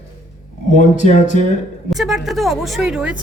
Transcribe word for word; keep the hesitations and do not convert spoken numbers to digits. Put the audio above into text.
মঞ্চে আছে। বার্তা তো অবশ্যই রয়েছে।